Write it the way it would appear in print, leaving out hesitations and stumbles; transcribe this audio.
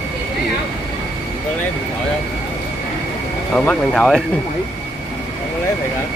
Có lấy điện thoại không? Ờ, mất điện thoại. Không có lấy thiệt hả?